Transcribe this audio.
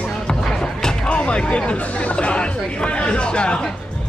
Oh my goodness. Good shot. Good shot.